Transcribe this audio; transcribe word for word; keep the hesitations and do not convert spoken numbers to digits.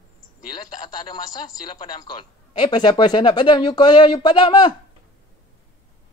Bila tak, tak ada masa, sila padam call. Eh, pasal apa saya nak padam? You call saya, you padam lah.